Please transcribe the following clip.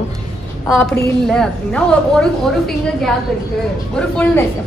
அப்படி இல்லை அப்படின்னா ஒரு ஃபிங்கர் கேப் இருக்குது, ஒரு ஃபுல்னஸ்.